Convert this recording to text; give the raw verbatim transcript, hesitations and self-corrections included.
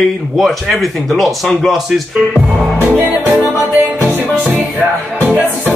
Watch, everything, the lot, sunglasses.